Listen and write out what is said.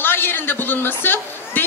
Olay yerinde bulunması.